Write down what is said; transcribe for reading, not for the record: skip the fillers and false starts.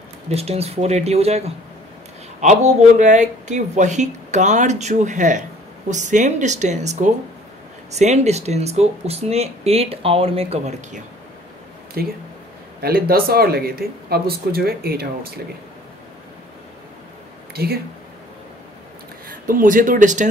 Distance 480 हो जाएगा। अब वो बोल रहा है कि वही कार जो है वो सेम डिस्टेंस को उसने 8 आवर में कवर किया, ठीक है। पहले 10 आवर लगे थे, अब उसको जो है 8 आवर्स लगे, ठीक है। तो मुझे तो डिस्टेंस